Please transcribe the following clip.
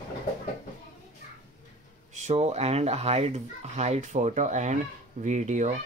Show and hide photo and video.